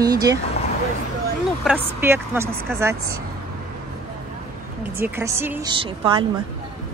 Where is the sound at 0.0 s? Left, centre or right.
Centre.